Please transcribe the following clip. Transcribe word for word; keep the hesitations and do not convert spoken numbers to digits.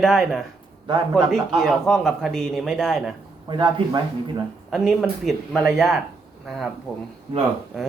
ได้นะ ได้ คนที่เกี่ยวข้องกับคดีนี้ไม่ได้นะ ไม่ได้ผิดไหมนี่ผิดไหม อันนี้มันผิดมารยาทนะครับผม เหรอ เอ